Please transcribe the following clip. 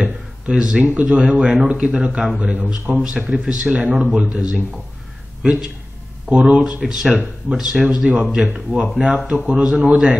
तो ये जिंक जो है वो एनोड की तरह काम करेगा, उसको हम सेक्रीफिशियल एनोड बोलते हैं जिंक को, which corrodes itself but saves the object. वो अपने आप तो कोरोजन हो जाएगा।